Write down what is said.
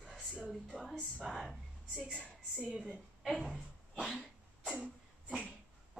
Slowly twice. 5, 6, 7, 8. 1, 2, 3.